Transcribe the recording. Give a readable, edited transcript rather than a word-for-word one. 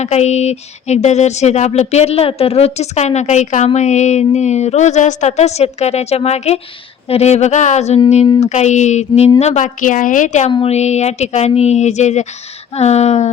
काही एकदा जर शेत आपलं पेरलं तर रोजचीच काही ना काही कामं हे रोज असतातच शेतकऱ्याच्या मागे. तर हे बघा, अजून काही निंदणं बाकी आहे, त्यामुळे या ठिकाणी हे जे.